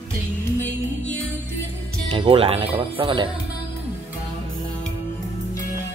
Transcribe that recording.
Này gỗ lạng này các bác, rất là đẹp.